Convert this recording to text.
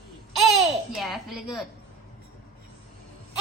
A. Yeah, very good.